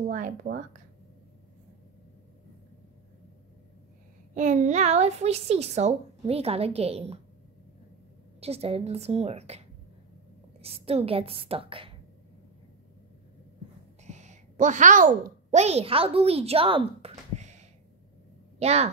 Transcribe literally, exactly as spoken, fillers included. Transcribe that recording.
Y block. And now if we see so, we got a game. Just that it doesn't work. It still gets stuck. But how? Wait, how do we jump? Yeah.